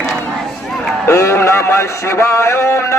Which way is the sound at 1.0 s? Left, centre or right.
Left.